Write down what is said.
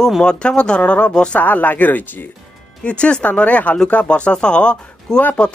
ମଧ୍ୟମ ଧରଣର ବର୍ଷା ଲାଗି ରହିଛି। କିଛି ସ୍ଥାନରେ ହାଲୁକା ବର୍ଷା ସହ କୁଆପଥର।